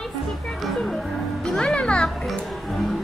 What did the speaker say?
Kita di sini. Di mana, Mak?